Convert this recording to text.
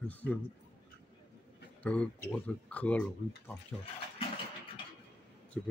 这是德国的科隆大教堂，这个。